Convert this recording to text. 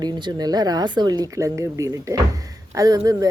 அப்படின்னு சொன்னேன்ல, ராசவள்ளி கிழங்கு அப்படின்ட்டு. அது வந்து இந்த